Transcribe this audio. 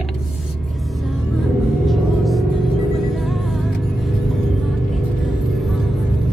Kasama ang Diyos na lumalang, kumapit ka lang.